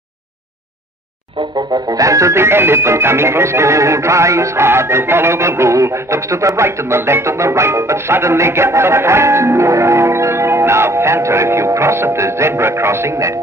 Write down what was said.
Fanta the elephant coming from school tries hard to follow the rule, looks to the right and the left and the right, but suddenly gets a fright. Now, Fanta, if you cross at the zebra crossing, that